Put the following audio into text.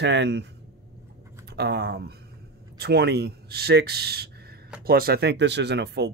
10, 20, 6, plus I think this isn't a full